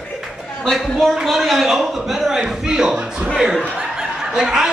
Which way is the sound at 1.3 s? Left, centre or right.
Centre.